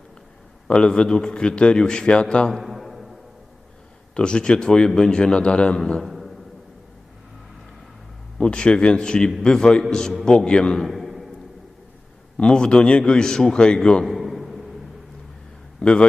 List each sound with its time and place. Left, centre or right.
0.7 s a man's voice: centre
2.5 s a sound: centre
4.1 s a man's voice: centre
5.8 s a man's voice: centre
8.4 s a man's voice: centre
10.8 s a sound: centre
12.4 s a man's voice: centre
14.0 s a sound: centre
15.8 s a man's voice: centre